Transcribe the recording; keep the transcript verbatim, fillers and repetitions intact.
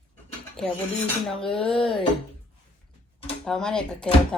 แขวบ่ดีพี่น้องเอ้ย เอามาเนี่ยกับแขว.